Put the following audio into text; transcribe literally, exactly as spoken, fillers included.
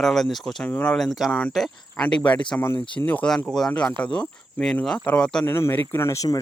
తీసుకొచ్చాను. విమరాలు ఎందుకన్నా అంటే యాంటీబయాటిక్ సంబంధించింది, ఒకదానికి ఒకదానికి అంటదు మెయిన్గా. తర్వాత నేను మెరిక్విన్ అనేసి.